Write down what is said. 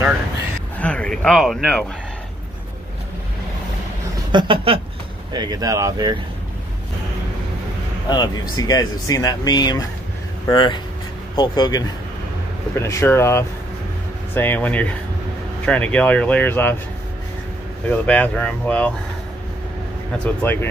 Alright. Oh no. Gotta get that off here. I don't know if you guys have seen that meme where Hulk Hogan ripping his shirt off, saying when you're trying to get all your layers off to go to the bathroom. Well, that's what it's like when